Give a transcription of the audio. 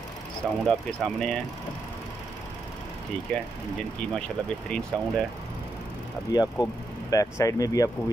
Sound आपके सामने है, ठीक है। इंजन की माशाल्लाह बेहतरीन साउंड है। अभी आपको बैक साइड में भी आपको।